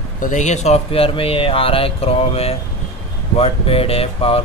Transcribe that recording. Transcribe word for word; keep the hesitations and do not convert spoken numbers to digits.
तो देखिए सॉफ्टवेयर में ये आ रहा है, क्रोम है, वर्डपैड है, पावर।